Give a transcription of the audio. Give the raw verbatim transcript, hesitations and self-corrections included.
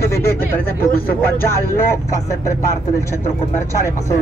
Vedete per esempio questo qua giallo fa sempre parte del centro commerciale, ma solo